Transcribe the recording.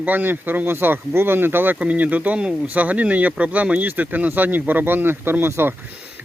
Барабанних тормозах. Було недалеко мені додому. Взагалі не є проблема їздити на задніх барабанних тормозах.